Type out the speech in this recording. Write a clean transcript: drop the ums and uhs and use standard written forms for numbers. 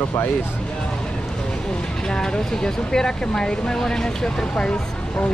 País. Claro, si yo supiera que me va a ir mejor en este otro país,